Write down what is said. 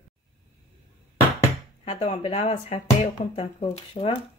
Hadda waan bilaabaa, asxaabtey. Ukuntaan koo ku shubaa.